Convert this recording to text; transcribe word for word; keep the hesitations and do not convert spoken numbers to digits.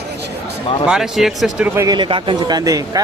बाराशे एकसष्ट रुपये गेले काकांचे कांदे. काय?